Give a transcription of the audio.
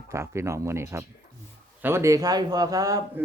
ฝากพี่น้องมื้อนี้ครับ สวัสดีครับพี่พ่อครับ